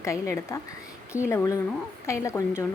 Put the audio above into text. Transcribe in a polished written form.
கையில் எடுத்தால் கீழே விழுகணும், கையில் கொஞ்சோண்டு.